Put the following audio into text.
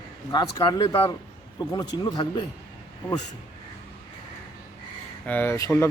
গাছ কাটলে তার তো কোনো চিহ্ন থাকবে অবশ্যই। শুনলাম।